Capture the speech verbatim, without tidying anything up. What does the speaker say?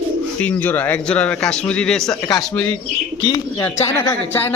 তিন জোড়া, এক জোড়া কাশ্মীরি রেস, কাশ্মীরি কি চায়না খাকি, চায়না।